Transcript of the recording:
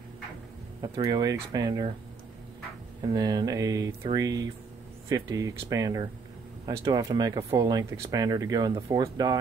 A 308 expander, and then a 350 expander. I still have to make a full-length expander to go in the fourth die.